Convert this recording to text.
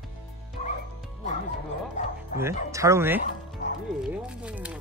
이게 뭐야? 왜? 잘 오네. 얘 애완동인 것.